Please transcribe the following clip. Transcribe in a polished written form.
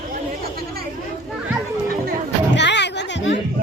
দাঁড়া, একবার দেখা।